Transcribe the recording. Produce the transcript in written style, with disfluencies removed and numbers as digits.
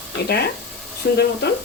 এটা সুন্দর মতন।